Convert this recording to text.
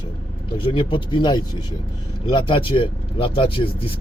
Także nie podpinajcie się. Latacie z.